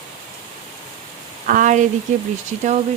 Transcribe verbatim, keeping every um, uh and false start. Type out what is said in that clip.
আর এদিকে বৃষ্টিটাও বেশ।